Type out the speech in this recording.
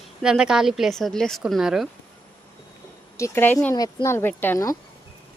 ఇదంతా ఖాళీ ప్లేస్ వదిలేసుకున్నారు. ఇక్కడైతే నేను విత్తనాలు పెట్టాను.